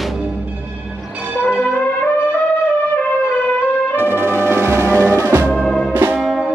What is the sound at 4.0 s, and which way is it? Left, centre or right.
Music, right.